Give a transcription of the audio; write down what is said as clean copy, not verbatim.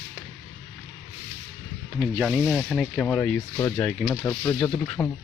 আমি জানি না এখানে ক্যামেরা ইউজ করা যায় কিনা, তারপরে যতটুকু সম্ভব।